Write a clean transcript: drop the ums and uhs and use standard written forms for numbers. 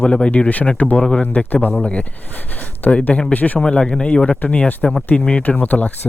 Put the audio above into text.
বলে ভাই ডিউরেশন একটু বড় করেন, দেখতে ভালো লাগে। তো এই দেখেন বেশি সময় লাগে না, এই অর্ডারটা নিয়ে আসতে আমার 3 মিনিটের মতো লাগছে।